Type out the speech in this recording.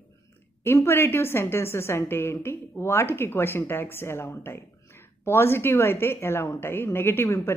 Imperative sentences అంటే ఏంటి, వాటికి క్వశ్చన్ ట్యాగ్స్ ఎలా ఉంటాయి, పాజిటివ్ అయితే ఎలా ఉంటాయి, నెగటివ్.